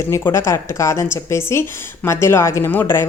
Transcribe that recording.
Journey కూడా correct కాదని చెప్పేసి మధ్యలో ఆగినాము. డ్రైవర్.